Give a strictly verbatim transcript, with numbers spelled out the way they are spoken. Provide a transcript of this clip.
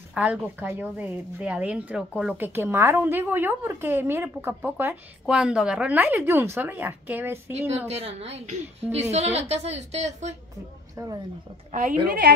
Algo cayó de, de adentro con lo que quemaron, digo yo, porque mire, poco a poco, ¿eh? Cuando agarró el nylon de un solo ya, qué vecinos. ¿Y por qué era nylon? ¿Y solo la casa de ustedes fue? Sí, solo de nosotros. Ahí, mire,